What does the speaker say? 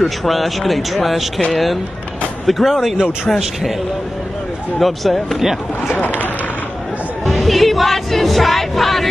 Your trash in a trash can. The ground ain't no trash can. You know what I'm saying? Yeah. Keep watching Tripodder.